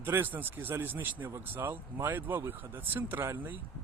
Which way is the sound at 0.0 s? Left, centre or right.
Right.